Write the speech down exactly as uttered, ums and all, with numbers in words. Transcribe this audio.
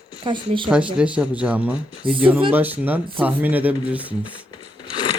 Kaç leş yapacağım? Kaç leş yapacağımı videonun Sıfır. başından tahmin edebilirsiniz.